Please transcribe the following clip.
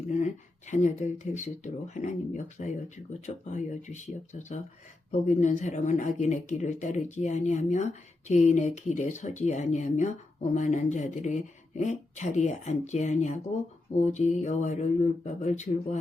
자녀들 될 수 있도록 하나님 역사하여 주고 축복하여 주시옵소서. 복 있는 사람은 악인의 길을 따르지 아니하며 죄인의 길에 서지 아니하며 오만한 자들의 자리에 앉지 아니하고 오직 여호와를 율법을 즐거워하며.